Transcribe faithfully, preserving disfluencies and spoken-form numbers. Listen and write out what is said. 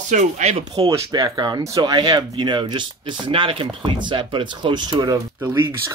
So I have a Polish background, so I have, you know, just, this is not a complete set, but it's close to it, of the league's.